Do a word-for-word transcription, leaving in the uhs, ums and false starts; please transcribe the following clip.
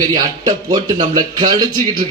பெரிய அட்டை போட்டு நம்மளை கடிச்சுக்கிட்டு.